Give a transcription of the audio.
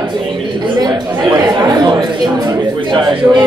And then Which I.